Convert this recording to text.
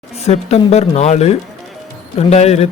September 4, 2000.